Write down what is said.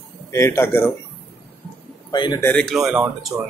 Air టగ్గరు పైన డెరెక్లో ఎలా ఉంటుంది చూడండి.